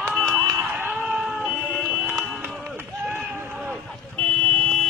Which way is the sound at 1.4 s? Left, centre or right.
Centre.